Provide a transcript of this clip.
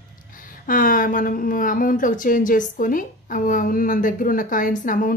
మనం అమౌంట్లో చేంజ్ చేసుకొని మన దగ్గర ఉన్న కాయిన్స్ని అమౌంట్.